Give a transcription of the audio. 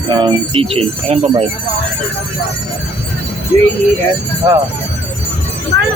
Ang kitchen. Ayan pambayad. JEN. Ah.